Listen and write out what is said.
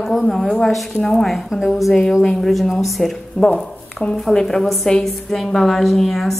Ou não, eu acho que não é. Quando eu usei, eu lembro de não ser. Bom, como eu falei pra vocês, a embalagem é